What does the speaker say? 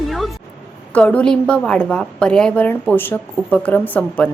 कडुलिंब वाढवा पर्यावरण पोषक उपक्रम संपन्न.